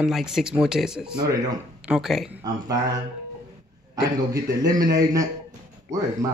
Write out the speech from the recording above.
Like 6 more tests. No, they don't. Okay. I'm fine. I can go get that lemonade now. Where is my